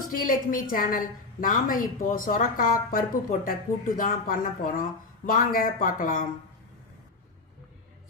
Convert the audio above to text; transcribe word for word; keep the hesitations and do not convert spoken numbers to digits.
Srilakshmi channel. நாம் இப்போது சொரக்காய் பருப்பு போட்ட கூட்டு தான் பண்ண போகிறோம். வாங்க பார்க்கலாம்.